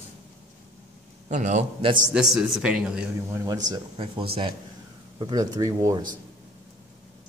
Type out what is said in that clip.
I don't know. This is a painting of the Obi-Wan. What is it? Rifle is that? Weapon of Three Wars.